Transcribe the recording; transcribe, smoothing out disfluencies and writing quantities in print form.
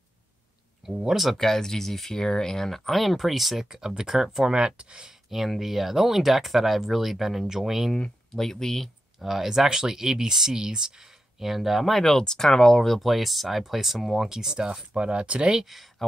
What is up, guys? DZF here, and I am pretty sick of the current format, and the only deck that I've really been enjoying lately is actually ABCs, and my build's kind of all over the place. I play some wonky stuff, but today I